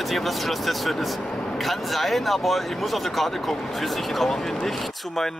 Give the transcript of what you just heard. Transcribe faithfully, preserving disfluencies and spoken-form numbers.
Jetzt nicht, ob das schon das Testfeld ist. Kann sein, aber ich muss auf die Karte gucken. Ich weiß nicht genau. Ich komme hier nicht zu meinen